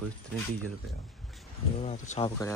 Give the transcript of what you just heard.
इतनी डीजल गया, रात साफ करया।